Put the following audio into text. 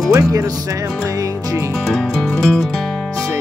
Wicked Assembly G.